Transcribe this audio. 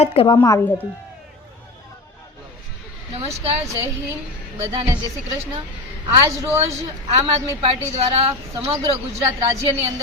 કરવામાં આવી હતી. નમસ્કાર, જય હિન્દ, બધાને જય શ્રી કૃષ્ણ. આજ રોજ આમ આદમી પાર્ટી દ્વારા સમગ્ર ગુજરાત રાજ્યની અંદર.